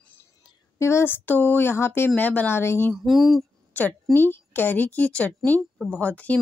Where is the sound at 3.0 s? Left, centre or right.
Centre.